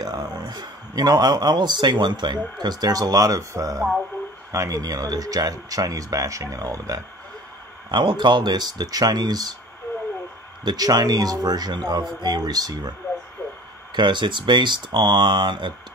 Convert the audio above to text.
You know, I will say one thing, because there's a lot of, I mean, you know, there's Chinese bashing and all of that. I will call this the Chinese version of a receiver, because it's based on a